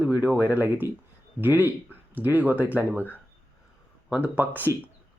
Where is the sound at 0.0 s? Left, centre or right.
Centre.